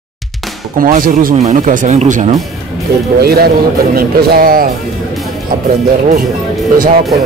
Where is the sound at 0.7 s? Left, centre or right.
Right.